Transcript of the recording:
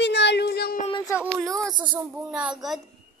Pinalo lang naman sa ulo, susumbong na agad.